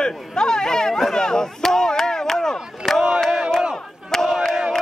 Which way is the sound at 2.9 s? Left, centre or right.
Centre.